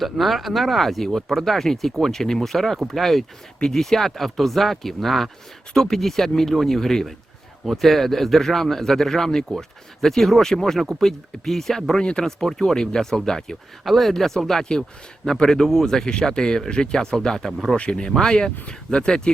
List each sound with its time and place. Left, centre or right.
0.0 s speech: centre